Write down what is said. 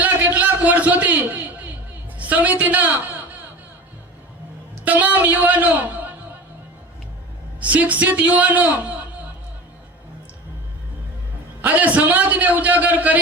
કેટલાક વર્ષોથી સમિતિના તમામ યુવાનો, શિક્ષિત યુવાનો આજે સમાજને ઉજાગર કરી.